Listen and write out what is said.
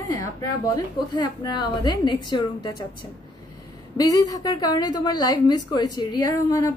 হ্যাঁ, আপনারা বলেন কোথায় আপনারা আমাদের নেক্সট শোরুমটা চাচ্ছেন। বিজি থাকার কারণে তোমার লাইভ মিস করেছি। রিয়া রহমান।